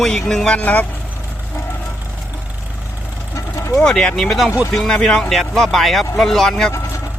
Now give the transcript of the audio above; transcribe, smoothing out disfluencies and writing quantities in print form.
อีกหนึ่งวันแล้วครับ โอ้แดดนี่ไม่ต้องพูดถึงนะพี่น้องแดดรอบบ่ายครับร้อนๆครับ